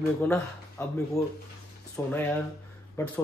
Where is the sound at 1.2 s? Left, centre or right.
Centre.